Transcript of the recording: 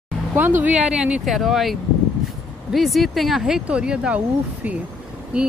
Quando vierem a Niterói, visitem a reitoria da UF.